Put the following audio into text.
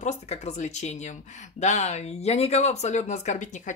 Просто как развлечением. Да, я никого абсолютно оскорбить не хочу.